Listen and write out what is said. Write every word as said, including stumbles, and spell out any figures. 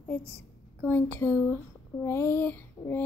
It's going to Ray, Ray.